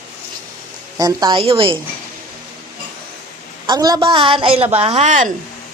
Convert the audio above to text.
Yan tayo eh. Ang labahan ay labahan.